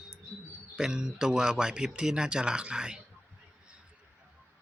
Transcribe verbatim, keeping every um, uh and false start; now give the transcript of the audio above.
เป็นตัวไหวพริบที่น่าจะหลากหลาย